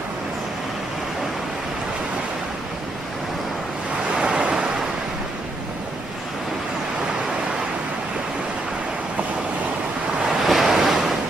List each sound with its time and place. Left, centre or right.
4.2 s waves: right
10.4 s waves: centre